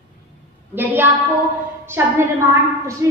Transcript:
यदि आपको शब्द निर्माण, प्रश्न